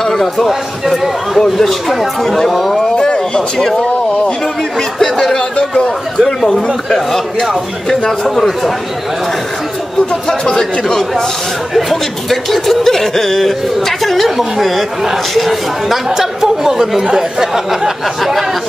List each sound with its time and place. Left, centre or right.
0.0 s a sound: centre
1.6 s speech: centre
3.0 s a sound: centre
3.5 s speech: centre
6.4 s speech: centre
10.2 s speech: centre
11.7 s speech: centre